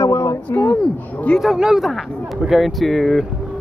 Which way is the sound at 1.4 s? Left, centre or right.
Centre.